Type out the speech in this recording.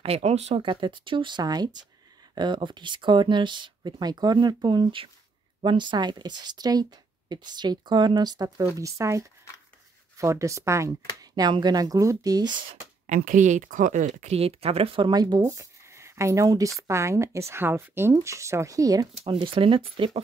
I also cutted two sides of these corners with my corner punch. One side is straight with straight corners, that will be side for the spine. Now I'm gonna glue these and create cover for my book. I know this spine is half inch, so here on this linen strip of